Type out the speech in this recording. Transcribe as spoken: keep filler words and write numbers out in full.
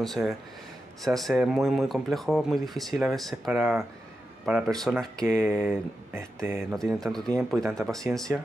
Entonces se hace muy muy complejo, muy difícil a veces para, para personas que este, no tienen tanto tiempo y tanta paciencia.